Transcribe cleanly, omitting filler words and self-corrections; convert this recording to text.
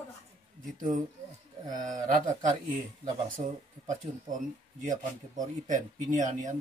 jitu rat akar-i labangso kepachun ponji aphan kebor-i pen pini arni an.